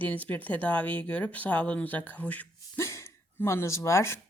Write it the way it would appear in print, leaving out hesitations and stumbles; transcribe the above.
Bir tedaviyi görüp sağlığınıza kavuşmanız var.